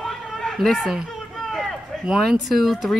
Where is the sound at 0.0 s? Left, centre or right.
Centre.